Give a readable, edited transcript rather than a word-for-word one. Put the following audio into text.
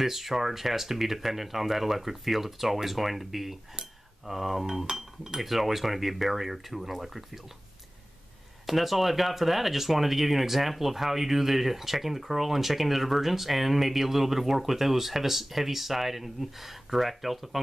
This charge has to be dependent on that electric field if it's always going to be a barrier to an electric field. And that's all I've got for that. I just wanted to give you an example of how you do the checking the curl and checking the divergence, and maybe a little bit of work with those Heaviside and Dirac delta functions.